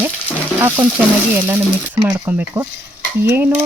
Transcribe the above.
ಹಾಕೊಂಡು ಚೆನ್ನಾಗಿ ಎಲ್ಲನೂ ಮಿಕ್ಸ್ ಮಾಡ್ಕೊಬೇಕು. ಏನು.